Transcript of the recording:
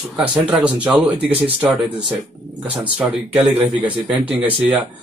کانٛہہ سینٹرا گژھن چالوٗ، أتی گژھِ سٹارٹ، أتی گژھن سٹارٹ، کیلیگرافی گژھِ، پینٹِنٛگ گژھِ یا۔